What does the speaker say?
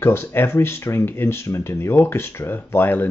Because every string instrument in the orchestra, violin,